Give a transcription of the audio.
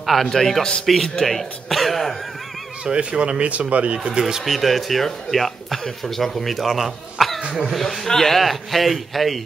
And you got speed date. Yeah. So if you want to meet somebody, you can do a speed date here. Yeah. You can, for example, meet Anna. Yeah. Hey, hey.